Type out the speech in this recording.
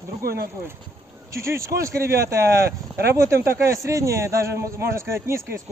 Другой ногой. Чуть-чуть скользко, ребята. Работаем такая средняя, даже, можно сказать, низкая скорость.